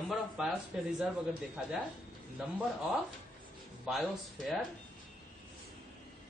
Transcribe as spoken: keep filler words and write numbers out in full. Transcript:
Number of biosphere reserve अगर देखा जाए, number of biosphere.